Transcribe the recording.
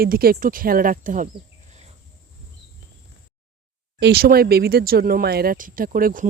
এদিকে একটু খেয়াল রাখতে হবে। এই সময় বেবিদের জন্য মায়েরা ঠিকঠাক করে ঘুম।